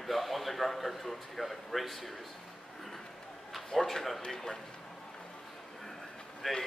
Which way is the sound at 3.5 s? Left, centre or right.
Centre.